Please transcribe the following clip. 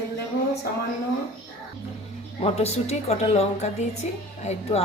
দেবো সামান্য মটরশুঁটি, কটা লঙ্কা দিয়েছি, আর একটু।